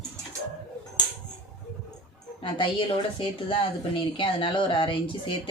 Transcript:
நான் தையலோடு சேர்த்து தான் இது பண்ணியிருக்கேன். அதனால ஒரு அரை இன்ச்சு சேர்த்து.